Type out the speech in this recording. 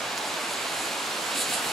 (no speech)